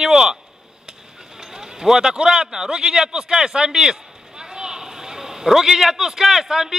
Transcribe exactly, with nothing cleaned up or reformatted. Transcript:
Него. Вот, аккуратно, руки не отпускай, самбист. Руки не отпускай, самбист.